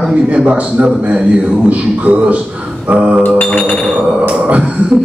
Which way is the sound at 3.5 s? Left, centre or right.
Left.